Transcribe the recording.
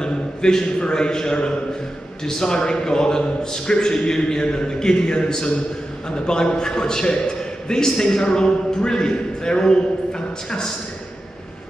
And Vision for Asia and Desiring God and Scripture Union and the Gideons and the Bible Project. These things are all brilliant. They're all fantastic.